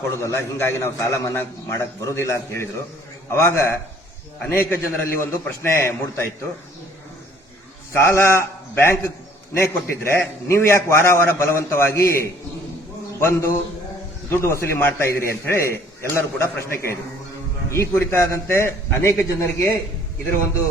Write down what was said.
ಕೊಡೋದಲ್ಲ, ಹಿಂಗಾಗಿ ನಾವು ಸಾಲ ಮನ್ನಾ ಮಾಡಕ್ ಬರೋದಿಲ್ಲ ಅಂತ ಹೇಳಿದ್ರು. ಅವಾಗ ಅನೇಕ ಜನರಲ್ಲಿ ಒಂದು ಪ್ರಶ್ನೆ ಮೂಡ್ತಾ ಇತ್ತು, ಸಾಲ ಬ್ಯಾಂಕ್ನೇ ಕೊಟ್ಟಿದ್ರೆ ನೀವು ಯಾಕೆ ವಾರ ವಾರ ಬಲವಂತವಾಗಿ ಬಂದು ದುಡ್ಡು ವಸೂಲಿ ಮಾಡ್ತಾ ಇದ್ದೀರಿ ಅಂತ ಹೇಳಿ ಎಲ್ಲರೂ ಕೂಡ ಪ್ರಶ್ನೆ ಕೇಳಿದ್ರು. ಈ ಕುರಿತಾದಂತೆ ಅನೇಕ ಜನರಿಗೆ ಇದರ ಒಂದು.